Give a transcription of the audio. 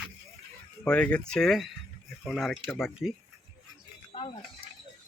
হয়ে গেছে, এখন আরেকটা বাকি।